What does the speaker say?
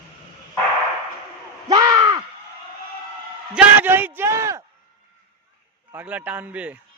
যা যা জয় যা, পাগলা টানবে।